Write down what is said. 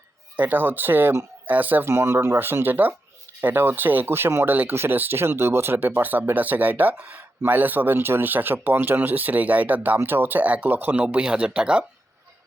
এটা হচ্ছে SF monotone version যেটা, এটা হচ্ছে 21-এ মডেল, 21-এ রেজিস্ট্রেশন, 2 বছরের পেপার আপডেট আছে গাড়িটা। মাইলেজ পাবেন 40, 155 সিসির এই গাড়িটার দাম চাওয়া হচ্ছে 1,90,000 টাকা।